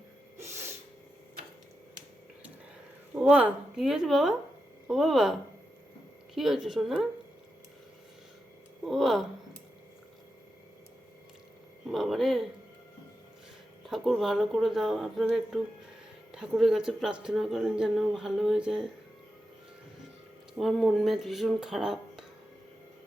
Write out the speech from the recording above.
ও বাবা, কী হয়েছে বাবা? ও বাবা, কী হয়েছে সোনা? ও বাবা, বাবারে, ঠাকুর ভালো করে দাও। আপনারা একটু ঠাকুরের কাছে প্রার্থনা করেন যেন ভালো হয়ে যায়। আমার মন মেজাজ ভীষণ খারাপ।